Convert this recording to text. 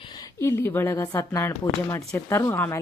ಇಲ್ಲಿ ಒಳಗೆ ಸತ್ಯನಾರಾಯಣ ಪೂಜೆ ಮಾಡಿಸಿರ್ತಾರು. ಆಮೇಲೆ.